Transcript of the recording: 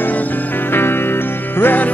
Red.